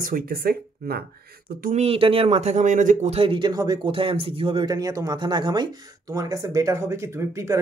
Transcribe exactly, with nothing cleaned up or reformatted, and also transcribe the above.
হইতেছে না। তো তুমি এটা নিয়ে আর মাথা ঘামাই না যে কোথায় রিটেন হবে, কোথায় এমসিকিউ হবে, ওইটা নিয়ে তো মাথা না ঘামাই। তোমার কাছে বেটার হবে কি তুমি প্রিপারেশন।